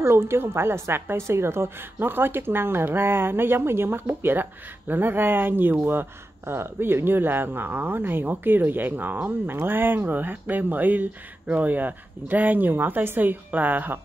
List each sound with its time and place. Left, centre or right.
0.0 s speech: right